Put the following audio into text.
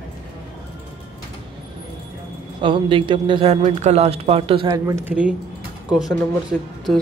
अब हम देखते हैं अपने असाइनमेंट का last part, assignment 3 question number 6।